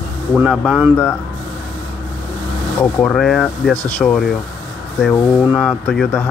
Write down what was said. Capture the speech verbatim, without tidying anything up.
Una banda o correa de accesorio de una Toyota.